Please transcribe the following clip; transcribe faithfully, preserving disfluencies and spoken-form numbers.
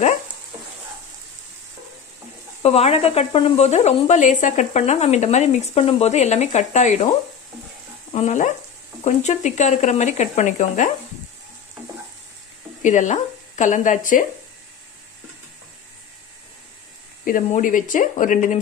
இப்போ வாழைக்காய் கட் பண்ணும்போது ரொம்ப லேசாக கட் பண்ணால் நம்ம இந்த மாதிரி மிக்ஸ் பண்ணும்போது எல்லாமே கட் ஆகிடும். அதனால் கொஞ்சம் திக்காக இருக்கிற மாதிரி கட் பண்ணிக்கோங்க. இதெல்லாம் கலந்தாச்சு. இதை மூடி வச்சு ஒரு ரெண்டு நிமிஷம்.